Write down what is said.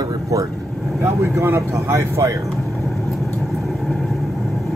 Report. Now we've gone up to high fire.